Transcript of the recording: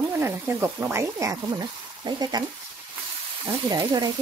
Cái này là cái gục nó bấy gà của mình á, lấy cái cánh. Đó thì để vô đây.